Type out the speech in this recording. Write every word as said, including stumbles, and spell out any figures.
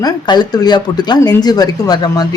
கழுத்து வழியாக போட்டுக்கலாம், நெஞ்சு வரைக்கும் வர்ற மாதிரி.